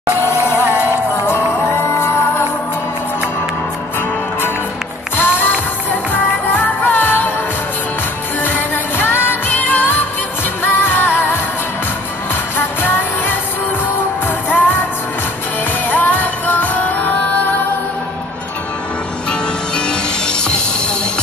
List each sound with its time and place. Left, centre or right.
0.1 s music: left
5.1 s music: left
8.5 s music: left
9.5 s music: left
12.5 s music: left
14.5 s music: left
15.9 s music: left
19.9 s music: centre